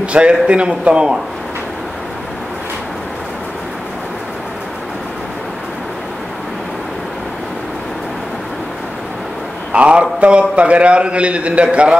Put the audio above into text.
ക്ഷയത്തിനും ഉത്തമമാണ്. ആർത്തവ തകരാറുകളിൽ ഇതിൻ്റെ കറ.